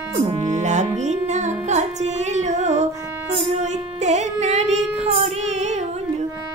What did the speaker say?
মন লাগে না কাজে লো, রইতে নারী ঘরে ওলো।